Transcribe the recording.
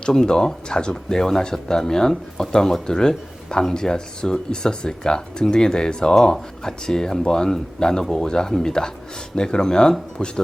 좀 더 자주 내원하셨다면 어떠한 것들을 방지할 수 있었을까 등등에 대해서 같이 한번 나눠보고자 합니다. 네, 그러면 보시도록.